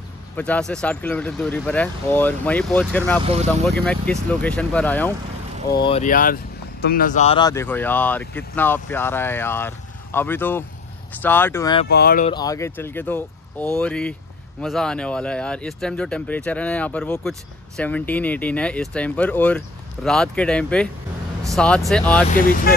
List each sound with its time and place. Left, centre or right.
0.4 s speech: centre
3.3 s speech: centre
3.6 s speech: centre
5.8 s speech: centre
11.9 s speech: left
12.3 s speech: centre
22.3 s speech: left